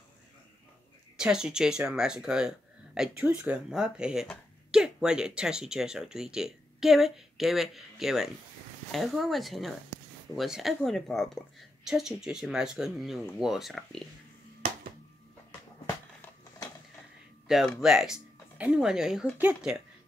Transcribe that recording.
Tessie Chaser Massacre, a two square mop here. Get ready, Tessie Chaser 3D. Get it, get it, get it. Everyone was in it. Was ever the problem. Tessie Chaser Massacre new war zombie. The Rex. Anyone who could get there.